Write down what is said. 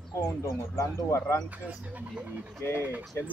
Con don Orlando Barrantes y qué es.